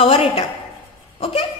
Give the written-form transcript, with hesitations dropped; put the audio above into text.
Cover it up. Okay.